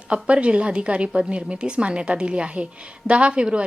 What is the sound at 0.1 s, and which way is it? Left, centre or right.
A woman's voice, right.